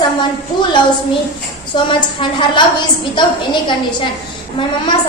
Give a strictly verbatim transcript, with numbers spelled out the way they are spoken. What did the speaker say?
Someone who loves me so much and her love is without any condition. My mama.